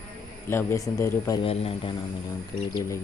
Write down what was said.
Love ബേഴ്സിന്റെ ഒരു പരിപാലനമായിട്ടാണ് വന്നത്. നമുക്ക് വീഡിയോയിലേക്ക്.